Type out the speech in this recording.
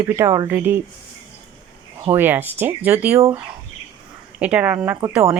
রেসিপিটা অলরেডি হয়ে আসছে, যদিও এটা রান্না করতে অনেক।